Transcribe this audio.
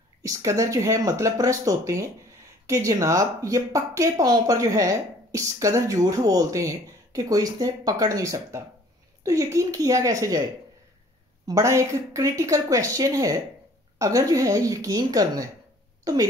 इस कदर जो है मतलब परस्त होते हैं कि जनाब ये पक्के पाँव पर जो है इस कदर झूठ बोलते हैं कि कोई इसने पकड़ नहीं सकता। तो यकीन किया कैसे जाए? बड़ा एक क्रिटिकल क्वेश्चन है। अगर जो है यकीन करना है तो मेरी।